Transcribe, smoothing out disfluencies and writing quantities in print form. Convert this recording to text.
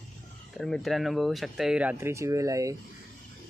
तर मित्रांनो, बघू शकता, ही रात्रीची वेळ आहे.